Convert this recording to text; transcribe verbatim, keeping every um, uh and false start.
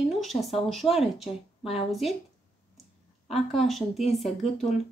Măinușă sau un șoarece. M-ai auzit? Aca își întinse gâtul.